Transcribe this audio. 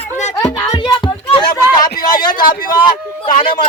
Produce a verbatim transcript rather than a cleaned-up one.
એ દારૂડિયા બંધ કર. એટલે હું ચા પીવા ગયો, ચા પીવા. તાને મને.